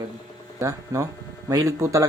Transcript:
No? Mahilig po talaga.